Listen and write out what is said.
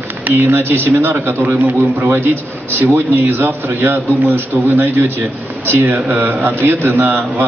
И на те семинары, которые мы будем проводить сегодня и завтра, я думаю, что вы найдете те ответы на